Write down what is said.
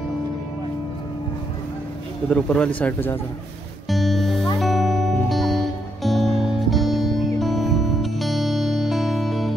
उधर ऊपर वाली साइड पे जा जरा।